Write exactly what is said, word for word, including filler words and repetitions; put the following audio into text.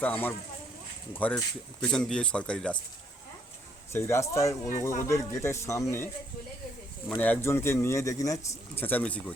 আমার ঘরের পেছন দিয়ে সরকারি রাস্তা, সেই রাস্তায় ও- ও- ওদের গেটের সামনে মানে একজনকে নিয়ে দেখি না চেঁচামেচি করছে।